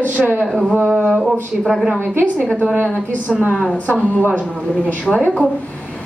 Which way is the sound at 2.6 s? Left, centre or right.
Right.